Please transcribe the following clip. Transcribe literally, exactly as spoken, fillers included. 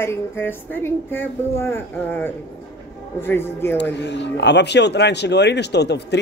Старенькая, старенькая была, а уже сделали ее. А вообще вот раньше говорили, что вот в